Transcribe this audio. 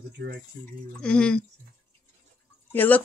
The DirecTV remote. Mm-hmm. Yeah, look.